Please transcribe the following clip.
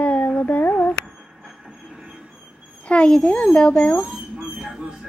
Bella, Bella. How you doing, Belle Belle?